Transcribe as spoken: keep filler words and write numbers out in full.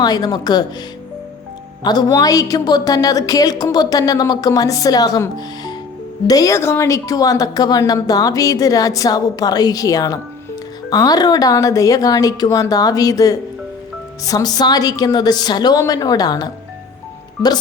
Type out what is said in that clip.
നമുക്ക് അത് വായിക്കുമ്പോൾ തന്നെ, അത് കേൾക്കുമ്പോൾ തന്നെ നമുക്ക് മനസ്സിലാകും, ദയ കാണിക്കുവാൻ തക്കവണ്ണം ദാവീദ് രാജാവ് പറയുകയാണ്. ആരോടാണ് ദയ കാണിക്കുവാൻ ദാവീദ് സംസാരിക്കുന്നത്? ശലോമനോടാണ്.